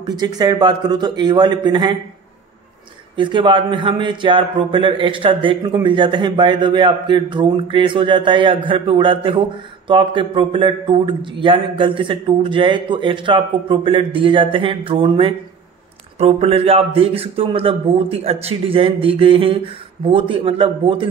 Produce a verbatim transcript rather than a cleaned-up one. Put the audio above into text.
पीछे की साइड बात करूँ तो ए वाली पिन है। इसके बाद में हमें चार प्रोपेलर एक्स्ट्रा देखने को मिल जाते हैं। By the way आपके ड्रोन क्रैश हो जाता है या घर पे उड़ाते हो तो आपके प्रोपेलर टूट यानी गलती से टूट जाए तो एक्स्ट्रा आपको प्रोपेलर दिए जाते हैं ड्रोन में। प्रोपेलर आप देख सकते हो, मतलब बहुत ही अच्छी डिजाइन दी गई है, बहुत ही मतलब बहुत ही।